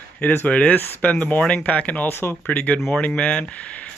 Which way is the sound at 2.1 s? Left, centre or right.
Left.